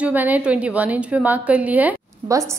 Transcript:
जो मैंने 21 इंच पे मार्क कर ली है। बस्ट।